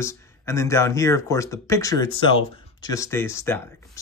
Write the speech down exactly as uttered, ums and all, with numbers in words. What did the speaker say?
And then down here, of course, the picture itself just stays static.